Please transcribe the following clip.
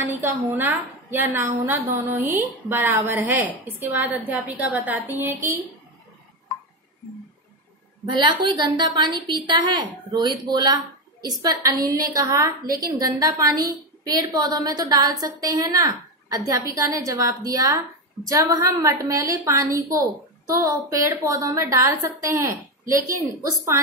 पानी का होना या ना होना दोनों ही बराबर है। इसके बाद अध्यापिका बताती हैं कि भला कोई गंदा पानी पीता है? रोहित बोला। इस पर अनिल ने कहा, लेकिन गंदा पानी पेड़ पौधों में तो डाल सकते हैं ना। अध्यापिका ने जवाब दिया, जब हम मटमैले पानी को तो पेड़ पौधों में डाल सकते हैं, लेकिन उस पानी